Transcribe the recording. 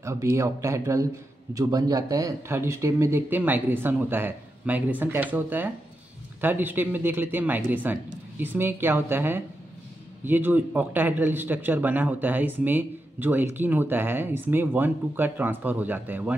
अब ये ऑक्टाहेड्रल जो बन जाता है, थर्ड स्टेप में देखते हैं माइग्रेशन होता है। माइग्रेशन कैसे होता है, थर्ड स्टेप में देख लेते हैं माइग्रेशन। इसमें क्या होता है, ये जो ऑक्टाहेड्रल स्ट्रक्चर बना होता है इसमें जो एल्कीन होता है इसमें 1 2 का ट्रांसफ़र हो जाता है।